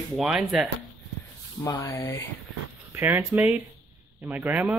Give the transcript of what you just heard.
Wines that my parents made and my grandma.